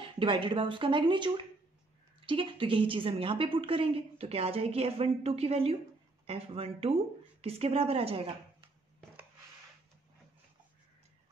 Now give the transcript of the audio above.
Divided by उसका magnitude, ठीक है। तो यही चीज हम यहाँ पे पुट करेंगे, तो क्या आ जाएगी F12 की वैल्यू, F12 किसके बराबर आ जाएगा?